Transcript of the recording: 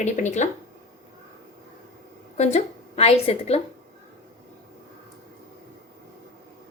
Ready பண்ணிக்கலாம். கொஞ்சம் oil சேர்த்துக்கலாம்.